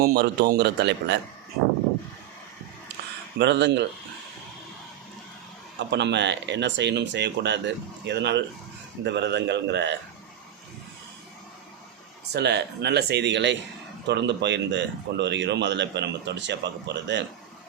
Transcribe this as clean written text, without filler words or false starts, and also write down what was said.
மருத்துவங்கிற தலைப்பில் விரதங்கள், அப்போ நம்ம என்ன செய்யணும், செய்யக்கூடாது, எதனால் இந்த விரதங்கள்ங்கிற சில நல்ல செய்திகளை தொடர்ந்து பகிர்ந்து கொண்டு வருகிறோம். அதில் இப்போ நம்ம தொடர்ச்சியாக பார்க்க போகிறது.